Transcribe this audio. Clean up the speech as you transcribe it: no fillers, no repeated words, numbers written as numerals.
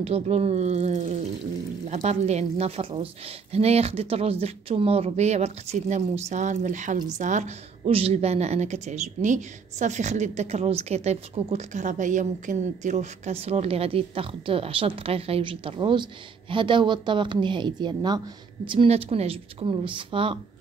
ندوبلو العبار اللي عندنا في الروز. هنايا خديت الروز، درت الثومه والربيع، ورقة سيدنا موسى، الملحة، البزار وجلبانه أنا كتعجبني. صافي خليت داك الروز كيطيب في الكوكوط الكهربائية، ممكن ديروه في كاسرول اللي غادي تاخذ 10 دقائق غيوجد الروز. هذا هو الطبق النهائي ديالنا. نتمنى تكون عجبتكم الوصفة.